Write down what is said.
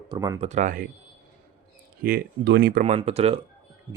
प्रमाणपत्र आहे. हे दोन्ही प्रमाणपत्र.